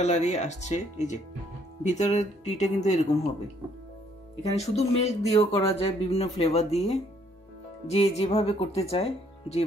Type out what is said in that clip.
কালারই আসছে। এই যে ভিতরের টিটা কিন্তু এরকম হবে। এখানে শুধু মিল্ক দিয়েও করা যায়, বিভিন্ন ফ্লেভার দিয়ে, যে যেভাবে করতে চায়, যে।